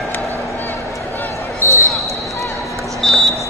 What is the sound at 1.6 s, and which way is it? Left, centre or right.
Basketball bounce, left.